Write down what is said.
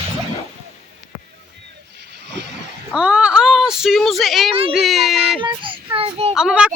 Aa, suyumuzu emdi. Ama bak.